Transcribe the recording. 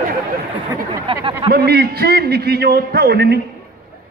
Mami chi nikinyo town ini.